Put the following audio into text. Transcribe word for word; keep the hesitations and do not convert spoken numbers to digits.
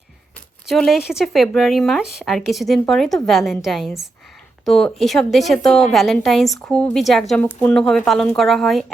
চলে এসেছে ফেব্রুয়ারি মাস, আর কিছুদিন পরেই তো ভ্যালেন্টাইন্স। তো এসব দেশে তো ভ্যালেন্টাইন্স খুবই জাঁকজমকপূর্ণভাবে পালন করা হয়।